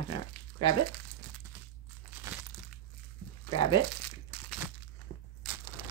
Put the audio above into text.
Grab it. Grab it.